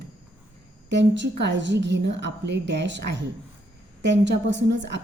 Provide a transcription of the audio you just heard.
त्यांची काळजी घेणं आपले डॅश आहे. त्यांच्यापासूनच.